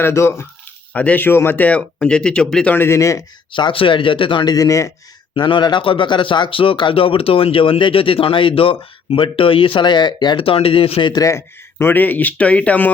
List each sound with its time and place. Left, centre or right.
0.0 s speech: left
0.9 s speech: left
2.7 s speech: left
3.5 s speech: left
4.5 s speech: left
5.3 s speech: left
11.2 s speech: left; by 12.9 s centre